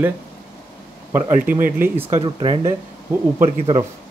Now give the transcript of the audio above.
पर अल्टीमेटली इसका जो ट्रेंड है वो ऊपर की तरफ।